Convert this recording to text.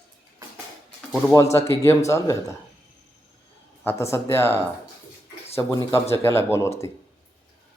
फुटबॉलचा की गेम चालू आहे आता. आता सध्या शबूनी कब्जा केला आहे बॉलवरती.